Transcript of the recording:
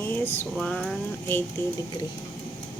Is 180 degree.